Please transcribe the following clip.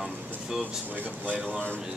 The Philips Wake Up Light Alarm.